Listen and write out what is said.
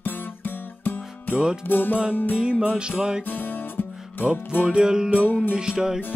Dort, wo man niemals streikt, obwohl der Lohn nicht steigt.